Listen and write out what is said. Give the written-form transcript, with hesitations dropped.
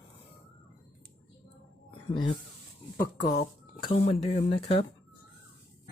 นะครับประกอบเข้าเหมือนเดิมนะครับ